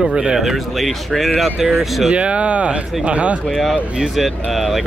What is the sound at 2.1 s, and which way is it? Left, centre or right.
Speech, right.